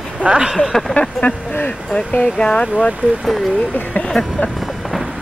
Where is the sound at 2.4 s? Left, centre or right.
Left.